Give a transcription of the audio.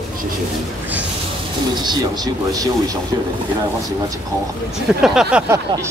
谢谢你。因为这世人收过小费上少，就是今仔发生啊1箍。